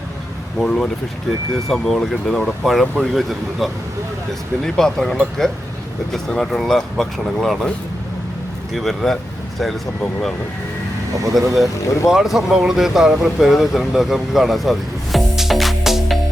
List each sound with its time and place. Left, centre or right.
0.6 s speech: centre
8.7 s speech: centre
11.1 s speech: right
11.5 s speech: centre